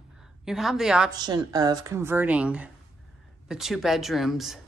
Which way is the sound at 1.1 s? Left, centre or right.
Centre.